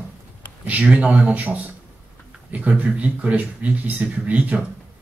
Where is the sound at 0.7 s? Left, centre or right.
Right.